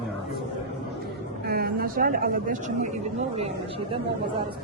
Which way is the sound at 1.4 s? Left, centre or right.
Right.